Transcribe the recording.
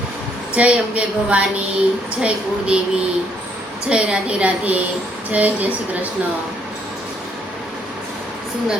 જય અંબે ભવાની, જય કુળદેવી, જય રાધે રાધે, જય જય શ્રી કૃષ્ણ. સુંદર.